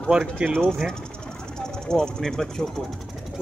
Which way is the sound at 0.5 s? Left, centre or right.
Centre.